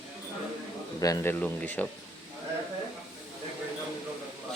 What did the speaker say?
ব্র্যান্ডের লুঙ্গি সব।